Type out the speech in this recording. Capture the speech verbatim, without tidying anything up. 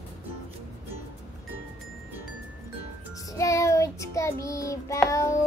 So it's gonna be about.